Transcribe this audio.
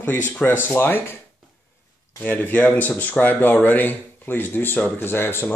Please press like, and if you haven't subscribed already, please do so, because I have some